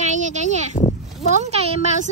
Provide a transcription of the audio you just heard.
Cây nha cả nhà. 4 cây em bao.